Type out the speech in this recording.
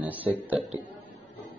Sec 30.